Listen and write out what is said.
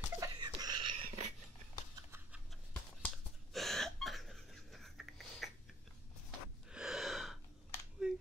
Oh my